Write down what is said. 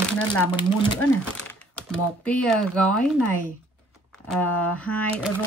Nên là mình mua nữa nè. Một cái gói này 2,50 euro.